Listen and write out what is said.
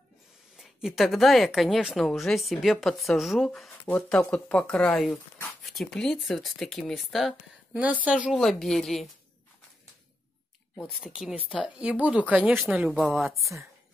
И тогда я, конечно, уже себе подсажу вот так вот по краю в теплице, вот в такие места, насажу лобелии. Вот в такие места. И буду, конечно, любоваться.